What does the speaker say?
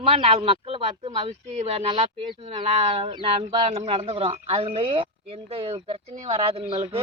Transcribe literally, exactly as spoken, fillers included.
நாலு மக்களை பார்த்து மகிழ்ச்சி, நல்லா பேசணும், நல்லா அன்பாக நம்ம நடந்துக்கிறோம். அது மாதிரி எந்த பிரச்சனையும் வராது நம்மளுக்கு.